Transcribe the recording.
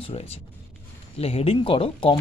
রয়েছে। তাহলে হেডিং করো।